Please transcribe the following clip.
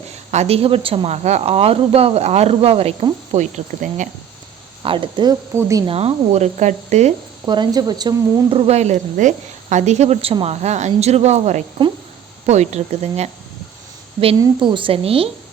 அதிகபட்சமாக 6 ரூபா வரைக்கும் போயிட்டுருக்குதுங்க. அடுத்து புதினா ஒரு கட்டு குறைஞ்சபட்சம் 3 ரூபாயிலிருந்து அதிகபட்சமாக 5 ரூபா வரைக்கும் போயிட்டுருக்குதுங்க. வெண்பூசணி.